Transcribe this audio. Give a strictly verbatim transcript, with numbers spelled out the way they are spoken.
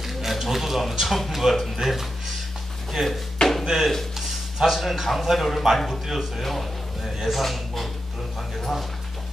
네, 저도 아마 처음인 것 같은데 이렇게 근데 사실은 강사료를 많이 못 드렸어요. 네, 예산 뭐 그런 관계상.